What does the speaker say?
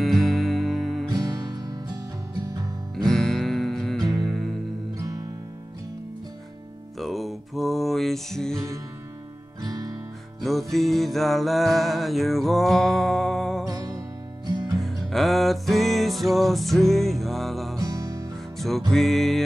သိဖိယ့ၣ်ၡူး ဒိးသံသးလၢယဂီၢ်, အသွံၣ်စီဆှံယွၤလီၤ ဆိးကွံာ်ယ